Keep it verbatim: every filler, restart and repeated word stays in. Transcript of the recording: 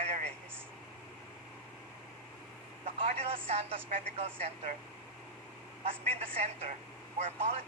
Reyes. The Cardinal Santos Medical Center has been the center where politics.